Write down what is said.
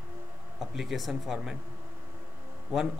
Application format. One